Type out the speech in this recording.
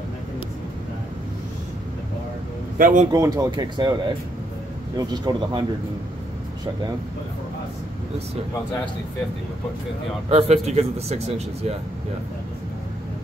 Mechanism that the bar goes. That won't go until it kicks out, eh? It'll just go to the 100 and shut down. But for us, Yes, sir. Well, it's actually 50. We're putting 50 on. Or 50 because of the 6 inches, yeah.